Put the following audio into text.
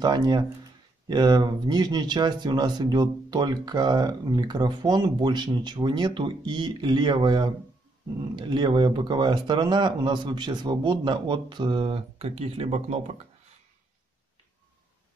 Питания. В нижней части у нас идет только микрофон, больше ничего нету. И левая боковая сторона у нас вообще свободна от каких-либо кнопок.